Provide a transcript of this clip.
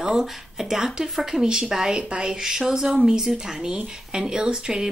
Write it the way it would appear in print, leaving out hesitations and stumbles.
Adapted for Kamishibai by Shozo Mizutani and illustrated